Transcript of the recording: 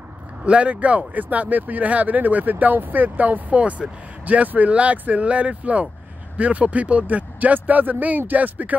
Let it go. It's not meant for you to have it anyway. If it don't fit, don't force it. Just relax and let it flow. Beautiful people, just doesn't mean just because.